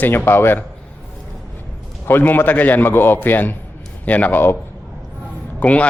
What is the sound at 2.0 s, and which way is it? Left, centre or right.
Speech, left.